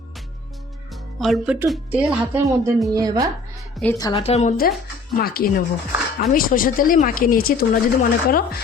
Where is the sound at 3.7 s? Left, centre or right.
Centre.